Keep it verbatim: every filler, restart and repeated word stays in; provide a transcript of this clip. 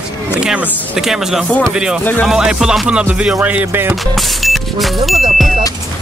The camera, the camera's gone. The video. I'm gonna, hey, pull, I'm putting up the video right here. Bam.